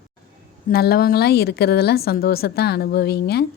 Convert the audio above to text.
நல்லவங்களாக இருக்கிறதுல சந்தோஷத்தை அனுபவிங்க.